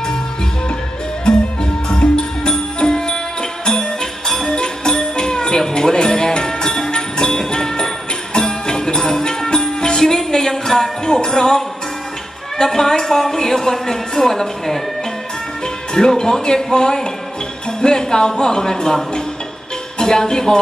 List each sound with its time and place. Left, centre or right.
2.0 s music: left
4.6 s music: left
12.5 s a woman's voice: centre
15.6 s a woman's voice: left
20.0 s a woman's voice: left